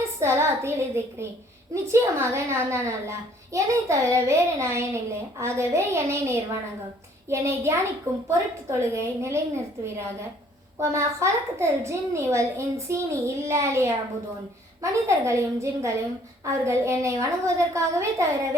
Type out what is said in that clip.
ஸலாத்தி லிதிக்ரி. நிச்சயமாக நான் தான் அல்லாஹ், என்னை தவிர வேறு நாயன் இல்லை. ஆகவே என்னை நீர் வணங்கும், என்னை தியானிக்கும் பொருட்டு தொழுகை நிலைநிறுத்துவீராக. வமா ஹலக்தல் ஜின்னி வல் இன்சீனி இல்லா லியஅபுதூன். மனிதர்களையும் ஜின்களையும் அவர்கள் என்னை வணங்குவதற்காகவே தவிர.